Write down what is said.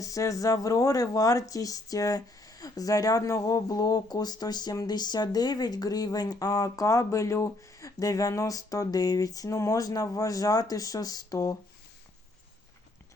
Це з Аврори вартість зарядного блоку 179 гривень, а кабелю 99. Ну, можна вважати, що 100.